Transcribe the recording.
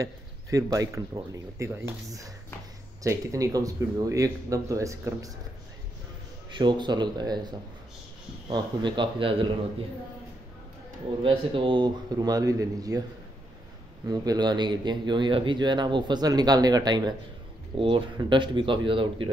फिर bike control नहीं होती गाइस, चाहे कितनी कम स्पीड में हो, एकदम तो ऐसे करंट सा लगता है, शौक सा लगता है ऐसा, आंखों में काफ़ी ज़्यादा जलन होती है। और वैसे तो रुमाल भी ले लीजिए मुंह पे लगाने के लिए, क्योंकि अभी जो है ना वो फसल निकालने का टाइम है और डस्ट भी काफ़ी ज़्यादा उड़ती रहती है।